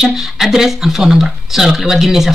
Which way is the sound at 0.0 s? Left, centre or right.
Centre.